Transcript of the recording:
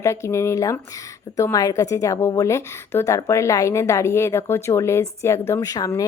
কিনে নিলাম, তো মায়ের কাছে যাব বলে। তো তারপরে লাইনে দাঁড়িয়ে দেখো চলে এসেছি একদম সামনে।